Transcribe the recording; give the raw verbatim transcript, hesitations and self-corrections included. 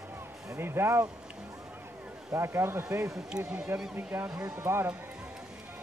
And he's out. Back out on the face. Let's see if he's got anything down here at the bottom.